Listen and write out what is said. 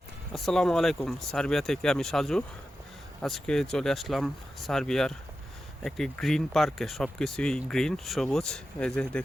আসসালামু আলাইকুম, সার্বিয়া থেকে আমি সাজু। আজকে চলে আসলাম সার্বিয়ার একটি গ্রিন পার্কে। সব কিছুই গ্রিন, সবুজ। এই যে।